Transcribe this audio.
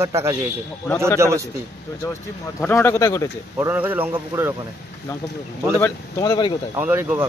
টাকা চেয়েছে জোর জবরদস্তি। ঘটনাটা কোথায় ঘটেছে? ঘটনা ঘটেছে লঙ্কাপুকুরের ওখানে। লঙ্কাপুর। তোমাদের বাড়ি কোথায়? আমাদের বাড়ি গোবা।